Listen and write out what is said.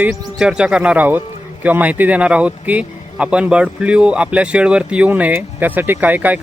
चर्चा करणार आहोत किंवा माहिती देणार आहोत की आपण बर्ड फ्लू आपल्या शेडवरती येऊ नये त्यासाठी काय काय.